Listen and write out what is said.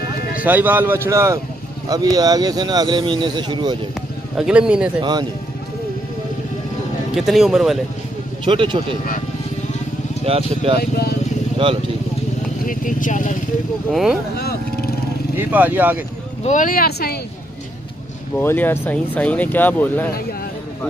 साहिवाल बछड़ा अभी आगे से ना अगले महीने से शुरू हो जाएगा। अगले महीने से? हाँ जी। कितनी उम्र वाले? छोटे छोटे, प्यार से प्यार। चलो ठीक है। जी भाजी आ गए। बोल यार सही। बोल यार सही। सही ने क्या बोलना है?